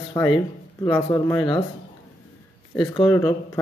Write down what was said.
5 plus or minus square root of.